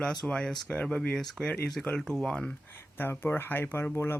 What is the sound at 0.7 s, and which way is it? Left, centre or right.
Speech, left.